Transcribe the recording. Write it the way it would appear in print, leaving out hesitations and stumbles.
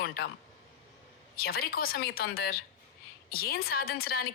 ఉంటాం. ఎవరి కోసం ఈ తొందర? ఏం సాధించడానికి?